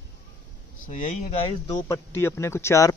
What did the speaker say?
सो यही है गाइस, दो पत्ती अपने को चार।